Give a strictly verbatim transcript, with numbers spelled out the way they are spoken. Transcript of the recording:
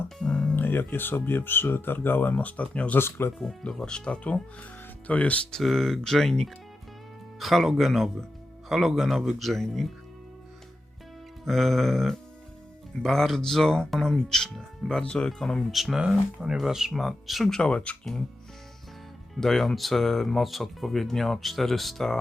mm, jakie sobie przytargałem ostatnio ze sklepu do warsztatu. To jest grzejnik halogenowy. Halogenowy grzejnik. Bardzo ekonomiczny, bardzo ekonomiczny, ponieważ ma trzy grzałeczki dające moc odpowiednio czterysta.